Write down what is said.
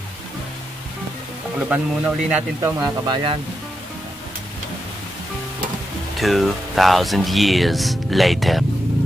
Takluban muna uli natin to mga kabayan. 2,000 years later.